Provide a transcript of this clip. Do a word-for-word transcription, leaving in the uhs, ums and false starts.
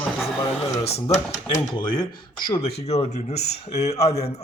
Kızı bareller arasında en kolayı. Şuradaki gördüğünüz e, Allen.